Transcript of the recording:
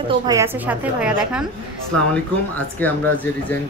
তো ভাই আছে সাথে, ভাইয়া দেখান। আসসালামু আলাইকুম। আজকে আমরা যে ডিজাইন